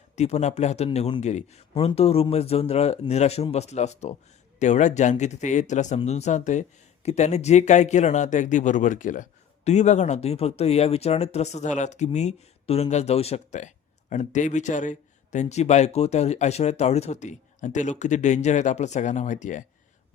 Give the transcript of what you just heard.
ती पण आपल्या हातून निघून गेली. म्हणून तो रूममध्ये जाऊन जरा निराश होऊन बसला असतो. तेवढ्यात जानकी तिथे येत त्याला समजून सांगते की त्याने जे काय केलं ना ते अगदी बरोबर केलं. तुम्ही बघा ना, तुम्ही फक्त या विचाराने त्रस्त झालात की मी तुरुंगात जाऊ शकताय, आणि ते बिचारे त्यांची बायको त्या ऐश्वर्या तावडीत होती आणि ते लोक किती डेंजर आहेत आपल्या सगळ्यांना माहिती आहे.